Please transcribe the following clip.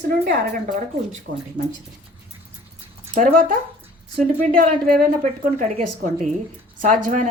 నుండి అరగంట వరకు ఉంచుకోండి, మంచిది. తర్వాత సున్నిపిండి అలాంటివి ఏవైనా పెట్టుకొని కడిగేసుకోండి. సాధ్యమైన.